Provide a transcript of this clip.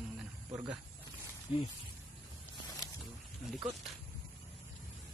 Ano, purga. So, nalikot.